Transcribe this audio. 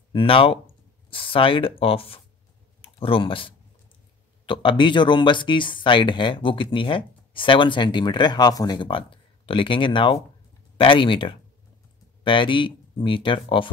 Now side of rhombus, तो अभी जो रोम्बस की साइड है वो कितनी है, 7 सेंटीमीटर है हाफ होने के बाद। तो लिखेंगे now perimeter of